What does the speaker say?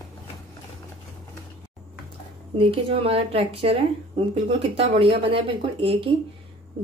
देखिए जो हमारा टेक्सचर है वो बिल्कुल कितना बढ़िया बना है, बिल्कुल एक ही।